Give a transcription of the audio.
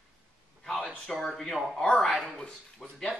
College stars, but you know, our idol was the Def.